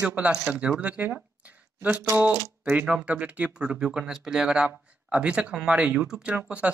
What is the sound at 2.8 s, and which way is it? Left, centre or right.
Speech, right.